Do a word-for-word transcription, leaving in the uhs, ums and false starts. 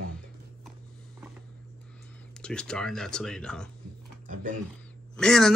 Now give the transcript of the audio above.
So you're starting that today, huh? I've been... Man,